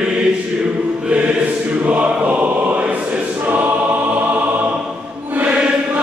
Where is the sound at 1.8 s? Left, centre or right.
Right.